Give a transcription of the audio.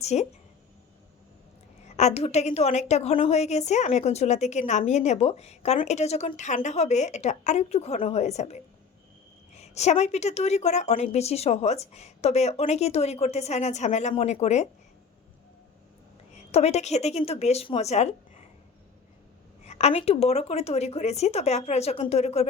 আর দুধটা কিন্তু অনেকটা ঘন হয়ে গেছে। আমি এখন চুলা থেকে নামিয়ে নেব, কারণ এটা যখন ঠান্ডা হবে এটা আরও একটু ঘন হয়ে যাবে। সেমাই পিঠা তৈরি করা অনেক বেশি সহজ, তবে অনেকেই তৈরি করতে চায় না ঝামেলা মনে করে। তবে এটা খেতে কিন্তু বেশ মজার। আমি একটু বড় করে তৈরি করেছি, তবে আপনারা যখন তৈরি করবেন।